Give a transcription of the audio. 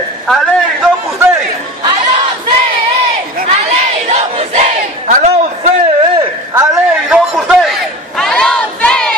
A lei do Opus Dei. A LOMCE, a lei do Opus Dei. A LOMCE, a lei do Opus Dei. A LOMCE,